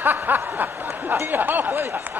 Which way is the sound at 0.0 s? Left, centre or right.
Right.